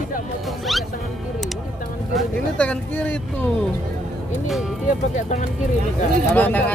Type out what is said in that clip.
Tidak motong pakai tangan kiri. Ini tangan kiri. Ini tangan kiri tuh. Ini dia pakai tangan kiri nih, Kak. Kalau tangan.